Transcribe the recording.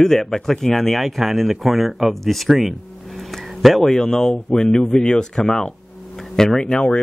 Do that by clicking on the icon in the corner of the screen. That way you'll know when new videos come out. And right now we're